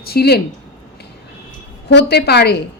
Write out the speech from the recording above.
ছিলেন, হতে পারে।